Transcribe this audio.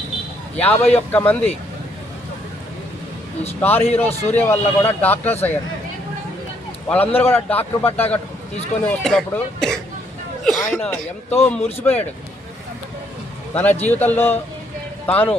51 మంది ఈ star hero సూర్య వల్ల కూడా డాక్టర్స్ అయ్యారు. వాళ్ళందరూ కూడా డాక్టర్ పట్టా తీసుకొని వస్తున్నప్పుడు ఆయన ఎంతో మురిసిపోయాడు. తన జీవితంలో తాను.